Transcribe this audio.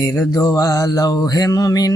দোয়া লৌহে মুমিন।